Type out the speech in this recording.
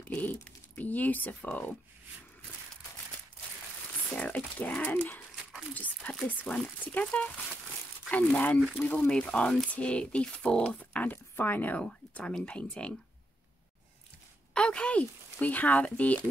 Beautiful. So again, I'll just put this one together and then we will move on to the fourth and final diamond painting. Okay, we have the